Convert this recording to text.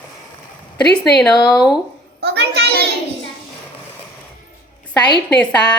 30 ને 9. 39. 60 ને 7.